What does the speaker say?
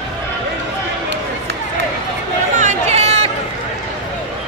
Come on, Jack!